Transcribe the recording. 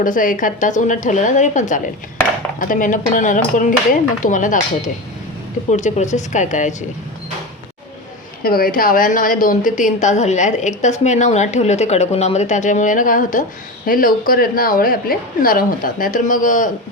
थोडंसं एखाद तास उन्हात ठेवलं ना तरी पण चालेल. आता मी यांना पुन्हा नरम करून घेते, मग तुम्हाला दाखवते की पुढचे प्रोसेस काय करायची. हे बघा, इथे आवळ्यांना माझे 2 ते 3 तास झालेले आहेत. 1 तास मी यांना उन्हात ठेवले होते कडक उन्हामध्ये, त्याच्यामुळे ना काय होतं, हे लवकर आहेत ना आवळे आपले नरम होतात, नाहीतर मग.